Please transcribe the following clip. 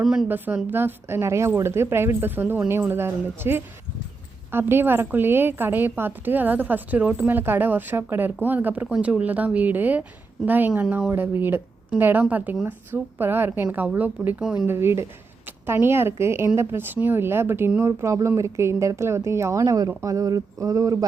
Government bus வந்து தான் நிறையா ஓடுது. ப்ரைவேட் பஸ் வந்து ஒன்றே ஒன்று தான் இருந்துச்சு. அப்படியே வரக்குள்ளேயே கடையை பார்த்துட்டு, அதாவது ஃபஸ்ட்டு ரோட்டு மேலே கடை, ஒர்க் ஷாப் கடை இருக்கும். அதுக்கப்புறம் கொஞ்சம் உள்ளே தான் வீடு. இதான் எங்கள் அண்ணாவோட வீடு. இந்த இடம் பார்த்திங்கன்னா சூப்பராக இருக்கும். எனக்கு அவ்வளோ பிடிக்கும் இந்த வீடு. தனியாக இருக்குது, எந்த பிரச்சனையும் இல்லை. பட் இன்னொரு ப்ராப்ளம் இருக்குது. இந்த இடத்துல வந்து யானை வரும். அது ஒரு.